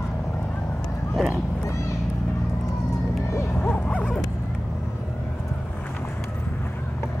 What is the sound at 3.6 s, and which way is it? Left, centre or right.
Dog, left.